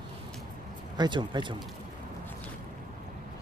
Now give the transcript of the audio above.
Пойдем, пойдем.